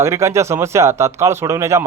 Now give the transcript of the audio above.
नागरिकांच्या समस्या तात्काळ सोडवण्याच्या.